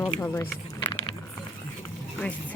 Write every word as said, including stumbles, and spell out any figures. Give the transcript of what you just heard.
Сподобалось. Ось.